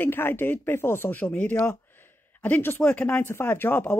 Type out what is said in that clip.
Think I did before social media? I didn't just work a 9-to-5 job. I